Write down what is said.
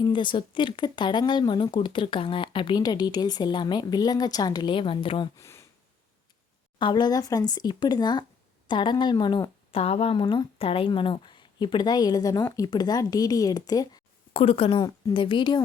இந்த சொத்திற்கு தடங்கல் மனு கொடுத்துருக்காங்க அப்படின்ற டீட்டெயில்ஸ் எல்லாமே வில்லங்க சான்றிலே வந்துடும். அவ்வளோதான் ஃப்ரெண்ட்ஸ். இப்படி தான் தடங்கல் மனு, தாவா மனு, தடை மனு இப்படி தான் எழுதணும். இப்படி தான் டிடி எடுத்து கொடுக்கணும். இந்த வீடியோ.